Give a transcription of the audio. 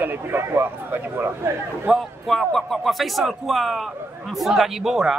Anaibuka kuwa mfungaji bora. Well, kwa Faisal kuwa mfungaji bora.